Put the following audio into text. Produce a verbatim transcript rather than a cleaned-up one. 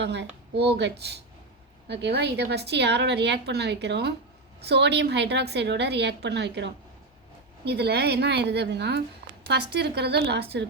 OH, ஓகேவா? இதை first யாரோட ரியாக்ட் பண்ண வைக்கிறோம்? சோடியம் ஹைட்ராக்சைடோட ரியாக்ட் பண்ண வைக்கிறோம். இதில் என்ன ஆயிடுது அப்படின்னா, ஃபஸ்ட்டு இருக்கிறதும் லாஸ்ட்.